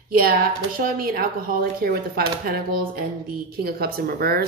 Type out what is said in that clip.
Yeah, they're showing me an alcoholic here with the Five of Pentacles and the King of Cups in reverse.